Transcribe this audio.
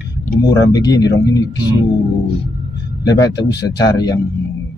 Umuran begini dong ini su lebih baik tak usah cari yang